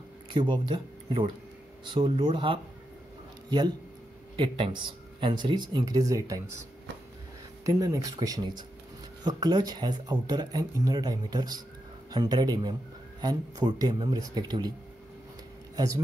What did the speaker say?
Cube of the load. So load हा L 8 times. Answer is increase 8 times. Then the next question is, a clutch has outer and inner diameters 100 mm and 40 mm respectively. Assuming